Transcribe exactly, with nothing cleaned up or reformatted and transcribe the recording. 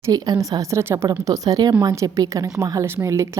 అని సహస్ర చెప్పడంతో సరే అమ్మా అని చెప్పి కనక మహాలక్ష్మి వెళ్ళి.